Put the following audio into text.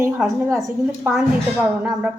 Husband আছে, কিন্তু পান দিতে পারবো না আমরা।